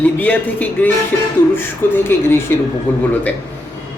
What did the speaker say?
Libya থেকে Greece, তুরস্ক থেকে গ্রিসের উপকূলগুলোতে।